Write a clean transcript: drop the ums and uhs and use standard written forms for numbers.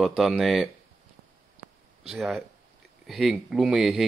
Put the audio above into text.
Niin, se lumi.